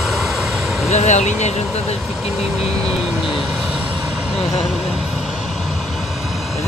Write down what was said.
As janelinhas são todas pequenininhas. As